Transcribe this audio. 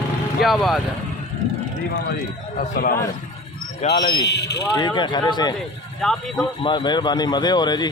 क्या बात है। जी मामा जी, अस्सलाम वालेकुम। क्या हाल है जी? ठीक है, खैरियत से? मेहरबानी, मज़े हो रहे जी।